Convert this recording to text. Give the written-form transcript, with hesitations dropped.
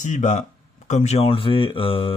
Ici, comme j'ai enlevé